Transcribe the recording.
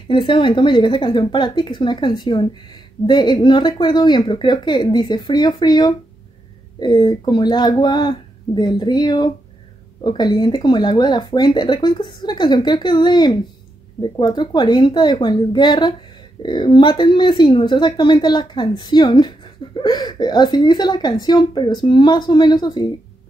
En este momento me llega esa canción para ti, que es una canción de, no recuerdo bien, pero creo que dice frío, frío, como el agua del río, o caliente como el agua de la fuente. Recuerdo que esa es una canción, creo que es de 440 de Juan Luis Guerra. Mátenme si no es exactamente la canción. Así dice la canción, pero es más o menos así.